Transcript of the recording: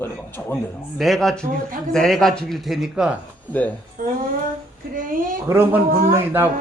노래방 좋은 데로. 내가 죽일 테니까. 네. 그래. 그런 건 분명히 나.